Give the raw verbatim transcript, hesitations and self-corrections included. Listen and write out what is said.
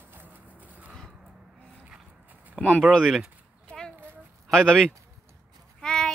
Come on, bro, dile. Hi, David. Hi.